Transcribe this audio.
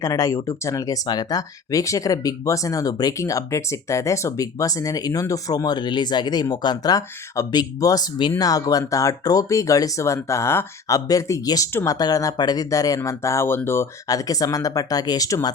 Kannada YouTube ಚಾನಲ್ಗೆ ಸ್ವಾಗತ. ವೀಕ್ಷಕರೇ, ಬಿಗ್ ಬಾಸ್ ಇಂದ ಒಂದು ಬ್ರೇಕಿಂಗ್ ಅಪ್ಡೇಟ್ ಸಿಗ್ತಾ ಇದೆ. So big boss ಇಂದ ಇನ್ನೊಂದು ಪ್ರೋಮೋ ರಿಲೀಸ್ ಆಗಿದೆ. ಈ ಮುಖಾಂತರ big boss win ಆಗುವಂತಹ, ಟ್ರೋಫಿ ಗಳಿಸುವಂತಹ ಅಭ್ಯರ್ಥಿ ಎಷ್ಟು ಮತಗಳನ್ನು ಪಡೆದಿದ್ದಾರೆ ಅನ್ನುವಂತಹ ಒಂದು, ಅದಕ್ಕೆ ಸಂಬಂಧಪಟ್ಟ ಹಾಗೆ ಎಷ್ಟು ಮತ.